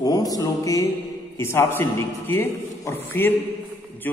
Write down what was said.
Ohm's law के हिसाब से लिख के और फिर जो।